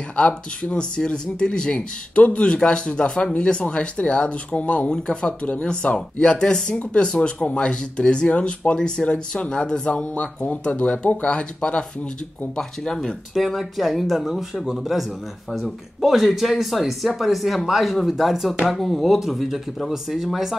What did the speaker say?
Hábitos financeiros inteligentes. Todos os gastos da família são rastreados com uma única fatura mensal. E até 5 pessoas com mais de 13 anos podem ser adicionadas a uma conta do Apple Card para fins de compartilhamento. Pena que ainda não chegou no Brasil, né? Fazer o quê? Bom, gente, é isso aí. Se aparecer mais novidades, eu trago um outro vídeo aqui para vocês, mas